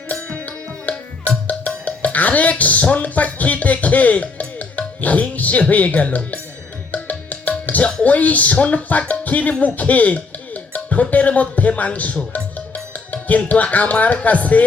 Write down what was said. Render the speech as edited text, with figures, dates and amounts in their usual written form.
আরেক সোনপাখি দেখে হিংসে হয়ে গেল যে ওই সোনপাখির মুখে ঠোঁটের মধ্যে মাংস, কিন্তু আমার কাছে।